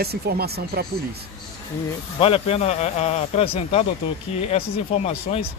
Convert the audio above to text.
Essa informação para a polícia. E vale a pena acrescentar, doutor, que essas informações